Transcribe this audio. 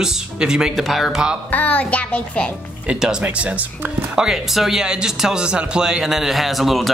If you make the pirate pop. Oh, that makes sense. It does make sense. Okay, so yeah, it just tells us how to play, and then it has a little